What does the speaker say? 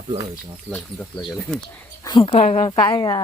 आपला असला कसला गेला. काय काय?